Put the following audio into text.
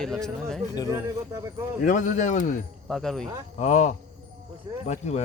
লাগছে না গায়ে? এটা মাছ। পাকা রুই। হ্যাঁ, বাঁচনি।